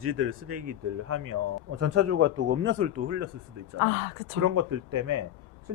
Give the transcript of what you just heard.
먼지들, 쓰레기들 하며 전차주가 또 음료수를 또 흘렸을 수도 있잖아요. 아, 그쵸. 그런 것들 때문에.